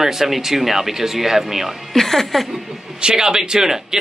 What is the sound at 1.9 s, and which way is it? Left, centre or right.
Speech, centre.